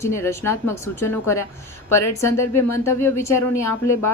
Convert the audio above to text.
રચનાત્મક સૂચનો કર્યા. પરેડ સંદર્ભે મંતવ્ય વિચારોની આપલે બાદ.